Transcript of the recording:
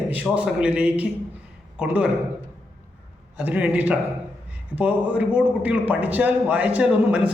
വിശ്വാസങ്ങളിലേക്ക് കൊണ്ടുവരണം. അതിനു വേണ്ടിയിട്ടാണ്. ഇപ്പോൾ ഒരുപാട് കുട്ടികൾ പഠിച്ചാലും വായിച്ചാലും ഒന്നും.